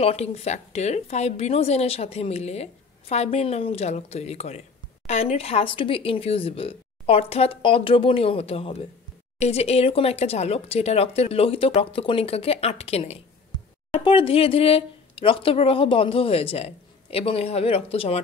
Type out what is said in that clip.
Clotting factor ফাইব্রিনোজেনের সাথে মিলে fibrin নামক জালক তৈরি করে। And it has to be infusible, অর্থাৎ অদ্রবণীয় হতে হবে। এই যে এরকম একটা জালক যেটা রক্তের লোহিত রক্তকণিকাকে আটকে নেয়। তারপর ধীরে ধীরে রক্তপ্রবাহ বন্ধ হয়ে যায় এবং এভাবে রক্ত জমাট।